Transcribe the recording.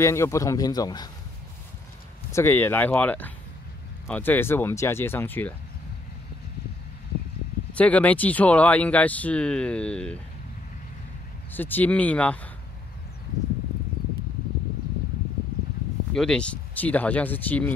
边又不同品种了，这个也来花了，哦，这也是我们嫁接上去的。这个没记错的话，应该是金蜜吗？有点记得好像是金蜜。